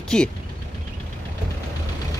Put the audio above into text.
2.